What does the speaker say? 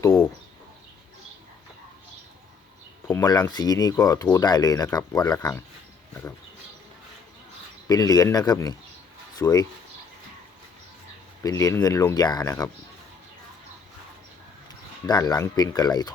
โต พรหมรังสีนี่ก็โทรได้เลยนะครับ วัดระฆัง นะครับ เป็นเหรียญนะครับนี่ สวย เป็นเหรียญเงินลงยานะครับ ด้านหลังเป็นกระไหล